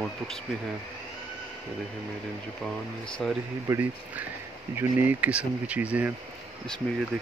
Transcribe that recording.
Notebooks भी हैं। ये देखें, मेड इन जापान। ये सारी ही बड़ी यूनिक किस्म की चीज़ें हैं इसमें। ये।